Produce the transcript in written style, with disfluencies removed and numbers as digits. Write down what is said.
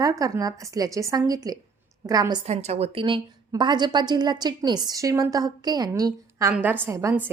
करणार असल्याचे सांगितले. ग्रामस्थांच्या वतीने भाजपा जिल्हा चिटणीस श्रीमंत हक्के यांनी आमदार साहेबांचे.